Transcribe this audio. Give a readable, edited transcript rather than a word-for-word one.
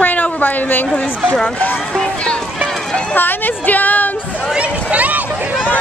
Ran over by anything because he's drunk. Hi, Miss Jones.